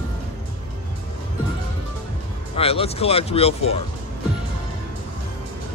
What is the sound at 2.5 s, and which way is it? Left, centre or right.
Speech, centre.